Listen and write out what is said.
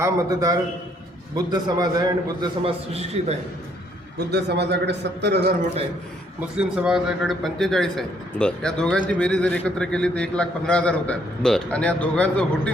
हा मतदार बुद्ध समाज आहे आणि बुद्ध समाज सुशिक्षित आहे. बुद्ध समाजाकडे 70,000 वोट आहे, मुस्लिम समाजाकडे 45 आहे. या दोघांची बेरीज जर एकत्र केली तर 1,15,000 होत आहेत. आणि या दोघांचं व्होटिंग.